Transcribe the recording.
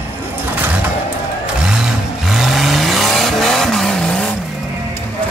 (no speech)